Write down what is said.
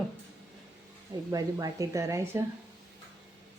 એક બાજુ બાટી તરાય છે.